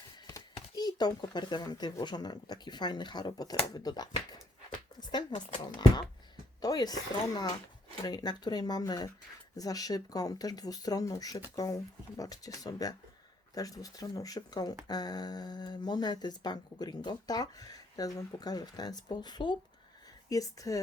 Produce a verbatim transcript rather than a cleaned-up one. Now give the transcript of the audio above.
I tą kopertę mam tutaj włożoną jako taki fajny Harry Potterowy dodatek. Następna strona to jest strona, której, na której mamy za szybką, też dwustronną szybką, zobaczcie sobie, też dwustronną szybką e, monety z banku Gringotta. Teraz Wam pokażę w ten sposób. Jest